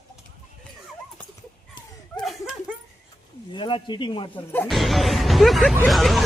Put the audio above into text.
ಇದೆಲ್ಲ ಚೀಟಿಂಗ್ ಮಾಡ್ತಾರೆ.